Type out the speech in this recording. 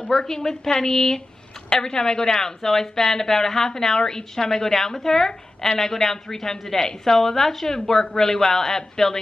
Working with Penny every time I go down. So I spend about a half an hour each time I go down with her, and I go down 3 times a day. So that should work really well at building